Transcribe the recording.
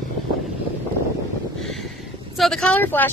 So the collar flash.